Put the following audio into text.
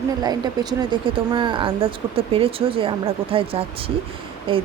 লাইনটা পেছনে দেখে তোমরা আন্দাজ করতে পেরেছো যে আমরা কোথায় যাচ্ছি। এই।